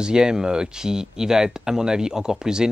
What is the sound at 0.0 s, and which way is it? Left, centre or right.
Speech, right.